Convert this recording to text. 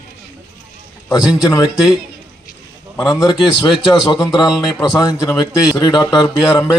రచించిన వ్యక్తి, మనందరికీ స్వేచ్ఛ స్వతంత్రాలని ప్రసాదించిన వ్యక్తి శ్రీ డాక్టర్ బిఆర్ అంబేద్కర్.